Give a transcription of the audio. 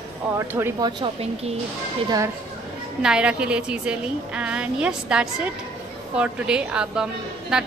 और थोड़ी बहुत शॉपिंग की, इधर नायरा के लिए चीज़ें ली। And yes, that's it for today. अब हम इतना।